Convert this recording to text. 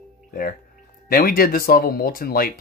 There. Then we did this level, Molten Light